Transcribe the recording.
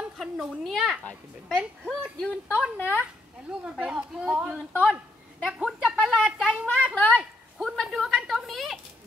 ขนุนเนี่ยเป็นพืชยืนต้นนะ เป็นพืชยืนต้น แต่คุณจะประหลาดใจมากเลย คุณมาดูกันตรงนี้